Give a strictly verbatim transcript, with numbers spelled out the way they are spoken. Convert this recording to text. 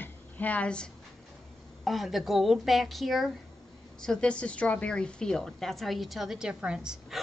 Has uh, the gold back here. So this is Strawberry Field. That's how you tell the difference.